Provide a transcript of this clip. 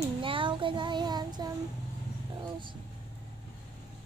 Now can I have some else?